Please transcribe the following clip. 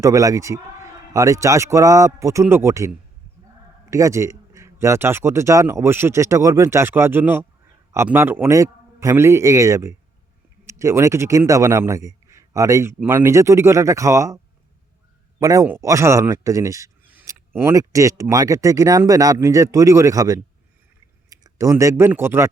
টবে লাগিয়েছি। আর এই চাষ করা প্রচণ্ড কঠিন, ঠিক আছে? যারা চাষ করতে চান অবশ্যই চেষ্টা করবেন চাষ করার জন্য, আপনার অনেক ফ্যামিলি এগিয়ে যাবে, অনেক কিছু কিনতে হবে না আপনাকে। আর এই মানে নিজে তৈরি করা একটা খাওয়া মানে অসাধারণ একটা জিনিস, অনেক টেস্ট। মার্কেট থেকে কিনে আনবেন আর নিজে তৈরি করে খাবেন, তখন দেখবেন কতটা।